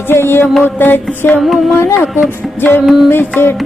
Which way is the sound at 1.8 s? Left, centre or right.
Left.